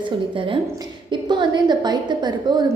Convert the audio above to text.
சொல்லித்தரேன். இப்போ வந்து இந்த பைத்த பருப்பை ஒரு